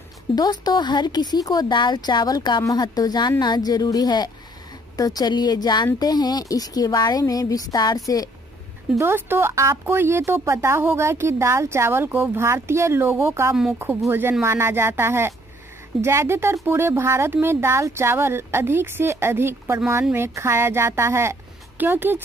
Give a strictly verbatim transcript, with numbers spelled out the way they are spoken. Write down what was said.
दोस्तों, हर किसी को दाल चावल का महत्व जानना जरूरी है, तो चलिए जानते हैं इसके बारे में विस्तार से। दोस्तों, आपको ये तो पता होगा कि दाल चावल को भारतीय लोगों का मुख्य भोजन माना जाता है। ज्यादातर पूरे भारत में दाल चावल अधिक से अधिक प्रमाण में खाया जाता है, क्योंकि।